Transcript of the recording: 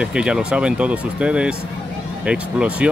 Es que ya lo saben todos ustedes, explosión.